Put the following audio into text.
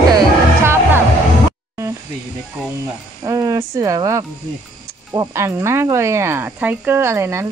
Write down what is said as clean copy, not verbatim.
เออชอบแบบ สิอยู่ในกรงอ่ะ เออเสือว่า ดูสิ อวบอั่นมากเลยอ่ะ tiger อะไรนะ